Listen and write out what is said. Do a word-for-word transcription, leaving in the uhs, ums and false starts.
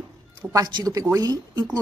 O partido pegou e incluiu.